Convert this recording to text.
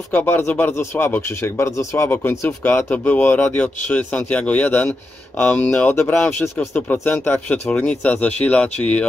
Bardzo, bardzo słabo, Krzysiek, bardzo słabo końcówka, to było Radio 3 Santiago 1. Odebrałem wszystko w 100%, przetwornica, zasilacz i